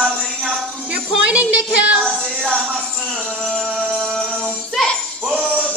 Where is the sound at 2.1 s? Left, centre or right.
Centre.